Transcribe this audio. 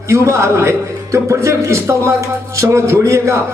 युवाहरूले त्यो प्रोजेक्ट स्थलमा सँग जोडिएका।